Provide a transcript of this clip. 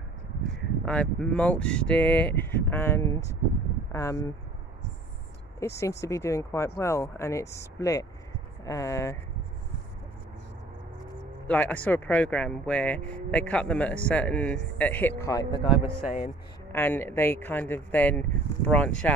I've mulched it, and it seems to be doing quite well, and it's split. Like I saw a program where they cut them at a certain, at hip height, the guy was saying, and they kind of then branch out.